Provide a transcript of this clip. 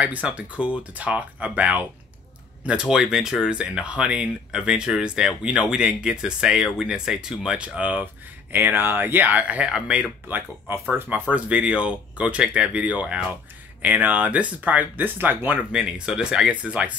Might be something cool to talk about the toy adventures and the hunting adventures that, you know, we didn't get to say or we didn't say too much of. And yeah, I made my first video. Go check that video out. And this is like one of many. So this, I guess, is like